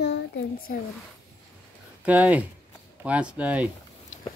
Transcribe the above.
Than 7. Okay, Wednesday.